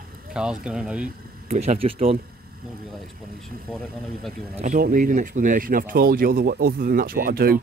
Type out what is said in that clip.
Cars going out. Which I've just done. No real explanation for it. I know video I don't need an explanation. I've told you, other than that's what I do.